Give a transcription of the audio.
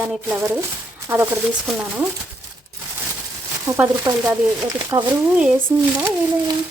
Flower అదొకటి తీసుకున్నాను. ఓ 10 రూపాయలు. అది కవరు వేసిందా వేయలేదా?